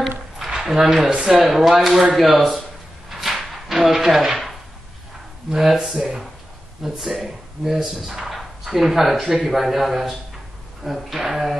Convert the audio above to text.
And I'm going to set it right where it goes. Okay. Let's see. Let's see. It's getting kind of tricky right now, guys. Okay.